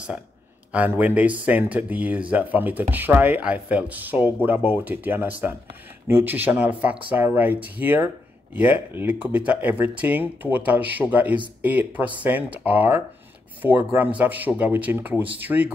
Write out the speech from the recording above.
And when they sent these for me to try, I felt so good about it, you understand? Nutritional facts are right here. Yeah, little bit of everything. Total sugar is 8% or 4 grams of sugar, which includes 3